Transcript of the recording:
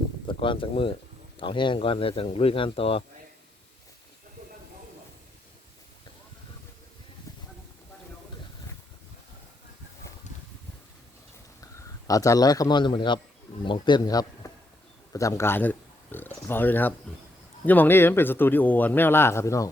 สักก้อนจักมือเอาแห้งก่อนแล้วจังลุยงานต่อ อาจารย์ร้อยคำนอนอยู่เหมือนครับหมองเต้นครับ ประจำการเนี่ย เฝ้าอยู่นะครับ อยู่หมองนี้มันเป็นสตูดิโอแมวล่าครับพี่น้อง